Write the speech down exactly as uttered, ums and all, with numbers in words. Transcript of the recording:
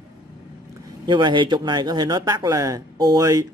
Như vậy thì trục này có thể nói tắt là o i.